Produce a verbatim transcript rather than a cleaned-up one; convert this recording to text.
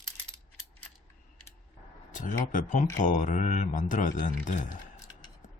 자, 이 앞에 범퍼를 만들어야 되는데.